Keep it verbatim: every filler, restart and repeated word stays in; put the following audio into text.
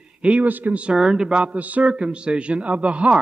He was concerned about the circumcision of the heart.